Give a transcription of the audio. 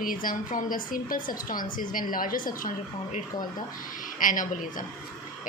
From the simple substances, when larger substances formed, it called the anabolism.